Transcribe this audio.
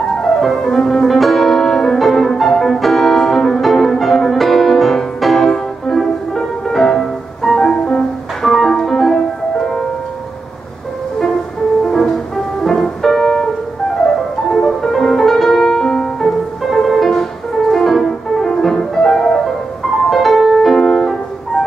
(no speech)